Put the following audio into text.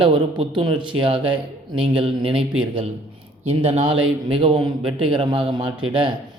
ஒரு புத்துணர்ச்சியாக நீங்கள் நினைப்பீர்கள். இந்த நாளை மிகவும் வெற்றிகரமாக மாற்றிட.